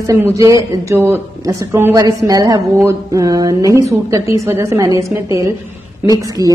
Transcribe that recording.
से मुझे जो स्ट्रॉन्ग वाली स्मेल है वो नहीं सूट करती, इस वजह से मैंने इसमें तेल मिक्स किए।